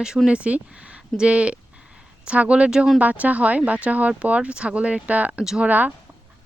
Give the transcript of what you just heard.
শুনেছি যে ছাগলের যখন বাচ্চা হয়, বাচ্চা হওয়ার পর ছাগলের একটা ঝরা।